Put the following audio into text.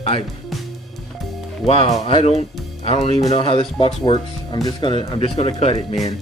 Wow, I don't even know how this box works. I'm just gonna cut it, man.